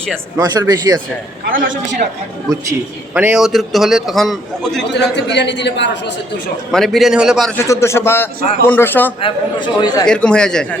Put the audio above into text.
900-র বেশি আছে। বুঝছি, মানে অতিরিক্ত হলে তখন অতিরিক্ত বিরিয়ানি দিলে 1200 1400। মানে বিরিয়ানি হলে 1200 1400 বা 1500 হ্যাঁ, 1500 হয়ে যায়, এরকম হয়ে যায়।